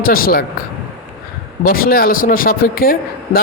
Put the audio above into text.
50 লাখ। বসলে আলোচনা সাপেক্ষে দাম।